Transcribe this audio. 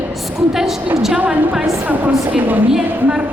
Skutecznych działań państwa polskiego, nie.